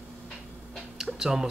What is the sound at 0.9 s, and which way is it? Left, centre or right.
Speech, centre.